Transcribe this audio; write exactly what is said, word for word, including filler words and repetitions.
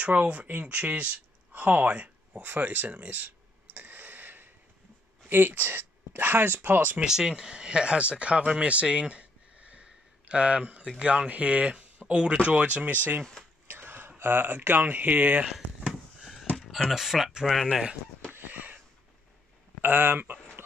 twelve inches high, or thirty centimeters. It has parts missing. It has the cover missing, um, the gun here, all the droids are missing, uh, a gun here, and a flap round there. Um,